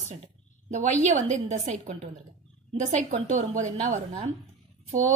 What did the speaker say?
இந்த ஒய்யை வந்து இந்த சைட் கொண்டு வந்துருங்க. இந்த சைட் கொண்டு வரும்போது என்ன வரும்னா 4.